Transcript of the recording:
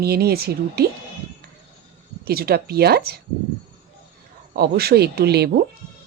নিয়ে নিয়েছি রুটি, কিছুটা পেঁয়াজ, অবশ্যই একটু লেবু।